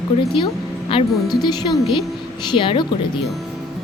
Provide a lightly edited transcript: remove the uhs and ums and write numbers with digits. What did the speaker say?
করে দিও আর বন্ধুদের সঙ্গে শেয়ারও করে দিও।